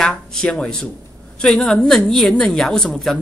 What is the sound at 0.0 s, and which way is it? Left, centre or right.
A man's voice, centre.